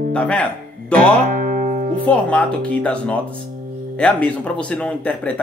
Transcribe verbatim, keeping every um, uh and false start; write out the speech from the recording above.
Tá vendo? Dó, o formato aqui das notas é a mesma, para você não interpretar.